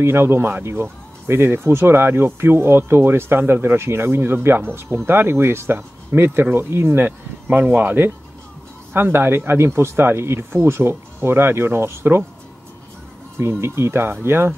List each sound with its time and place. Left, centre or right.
0.0 s speech: right
13.4 s speech: right